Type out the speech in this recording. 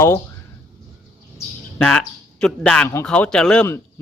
นะจุดด่างของเขาจะเริ่ม